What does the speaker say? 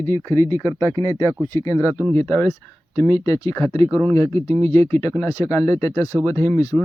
खरेदी करता की नाही, त्या कृषी केंद्रातून घेता वेळेस तुम्ही त्याची खात्री करून घ्या की तुम्ही जे कीटकनाशक आणले त्याच्यासोबत हे मिसळून.